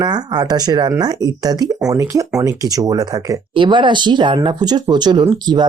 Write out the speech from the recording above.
আটাশে রান্না ইত্যাদি অনেকে অনেক কিছু বলে থাকে। এবার আসি রান্না পুজোর প্রচলন কিভাবে।